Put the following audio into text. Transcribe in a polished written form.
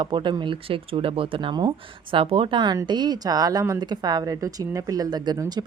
సపోటా milk shake చూడబోతున్నాము. సపోటా అంటే చాలా మందికి ఫేవరెట్. చిన్నపిల్లల దగ్గర నుంచి.